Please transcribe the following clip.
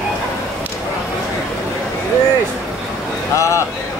हाँ।